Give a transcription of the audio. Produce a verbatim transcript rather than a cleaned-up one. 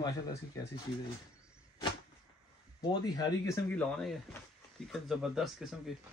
माशाल्लाह इसकी कैसी चीज़ है ये, बहुत ही हैवी किस्म की लॉन है ये, ठीक है, ज़बरदस्त किस्म की।